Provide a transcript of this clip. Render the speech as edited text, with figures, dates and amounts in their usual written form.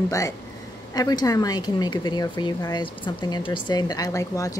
But every time I can make a video for you guys with something interesting that I like watching,